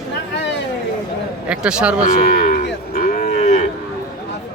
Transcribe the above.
একটা ষাঁড় বাছুর।